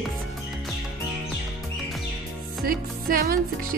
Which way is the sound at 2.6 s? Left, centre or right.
Right.